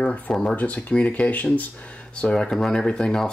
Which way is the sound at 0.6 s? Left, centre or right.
Left.